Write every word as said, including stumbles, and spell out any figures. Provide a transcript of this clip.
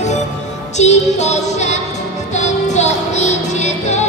Ci kozak, kto to idzie do